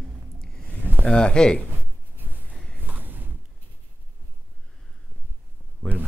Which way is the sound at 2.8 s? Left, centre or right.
Right.